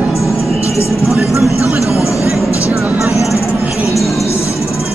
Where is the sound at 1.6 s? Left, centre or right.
Left.